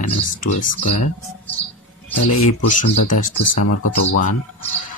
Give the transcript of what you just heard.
Minus two square. তাহলে এই পোর্শনটাতে আসতেছে আমার কত? ওয়ান।